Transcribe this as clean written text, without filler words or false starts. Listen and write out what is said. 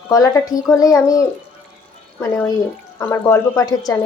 গলাটা ঠিক হলেই আমি মানে ওই আমার গল্প পাঠের চ্যানেল।